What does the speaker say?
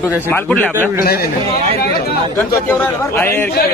माल कुठला आहे आपला? आहेर.